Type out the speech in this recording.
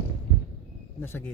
Nasa gilid.